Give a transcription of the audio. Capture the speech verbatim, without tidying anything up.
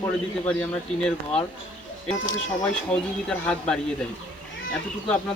করে দিতে পারি আমরা টিনের ঘর। এটা হচ্ছে সবাই সহযোগিতার হাত বাড়িয়ে দেয়, এতটুকু আপনার।